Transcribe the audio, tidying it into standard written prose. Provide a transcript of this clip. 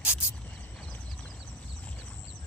(no speech)